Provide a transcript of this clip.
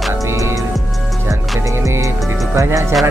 Tapi Jalan Kepiting ini begitu banyak jalan.